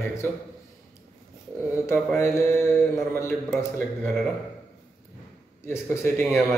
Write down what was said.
छु। तपाईले normally brush select गरेर यसको सेटिङ यहाँ।